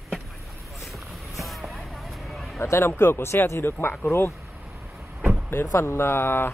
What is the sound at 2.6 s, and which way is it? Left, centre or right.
Speech, left.